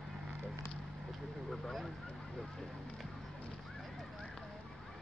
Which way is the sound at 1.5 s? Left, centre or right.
Centre.